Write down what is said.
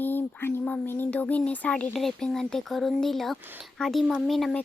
आणि मम्मीनी दोघींनी साडी ड्रेपिंग आणि ते करून दिलं. आधी मम्मीनं.